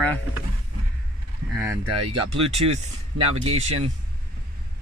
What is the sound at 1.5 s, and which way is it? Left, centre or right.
Speech, centre.